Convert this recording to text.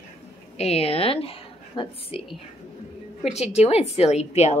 And let's see. What you doing, silly Bella?